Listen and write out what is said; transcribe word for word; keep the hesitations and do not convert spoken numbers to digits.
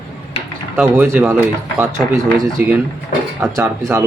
তাও হয়েছে ভালোই, পাঁচ ছ পিস হয়েছে চিকেন আর চার পিস আলু।